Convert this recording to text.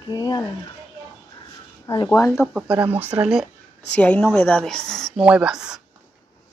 Aquí al Waldo, pues, para mostrarle si hay novedades nuevas.